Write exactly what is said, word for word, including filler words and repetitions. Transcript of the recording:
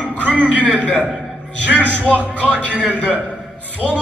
Күн кенелді, жер шуаққа кенелді. Соны.